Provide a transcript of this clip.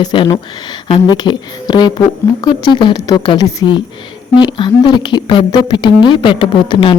చేశాను. అందుకే రేపు ముఖర్జీ గారితో కలిసి మీ అందరికీ పెద్ద ఫిట్టింగే పెట్టబోతున్నాను.